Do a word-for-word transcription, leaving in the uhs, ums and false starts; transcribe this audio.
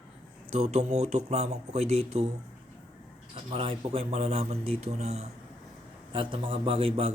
So tumutok lamang po kayo dito at marami po kayong malalaman dito na lahat ng mga bagay-bagay.